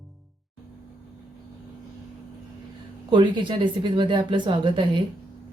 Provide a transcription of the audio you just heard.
कोळी kitchen रेसिपीजमध्ये आपलं स्वागत आहे.